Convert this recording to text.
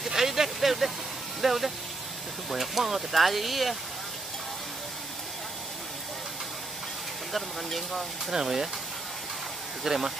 Ayo deh, udah. Itu banyak banget. Kita aja iya. Segar makan jengkol. Kenapa ya? Segar ya, Mah?